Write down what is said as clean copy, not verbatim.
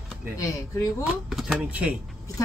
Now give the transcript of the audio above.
네. 네, 그리고 비타민 K.